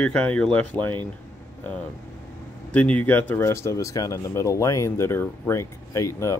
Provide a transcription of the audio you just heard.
Kind of your left lane. Then you got the rest of us kind of in the middle lane that are rank 8 and up.